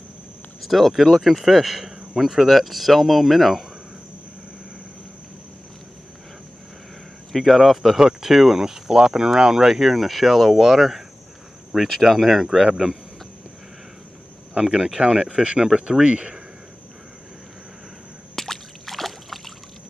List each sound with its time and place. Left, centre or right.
0.6 s speech: centre
1.4 s speech: centre
7.3 s speech: centre
14.5 s speech: right
18.3 s a sound: centre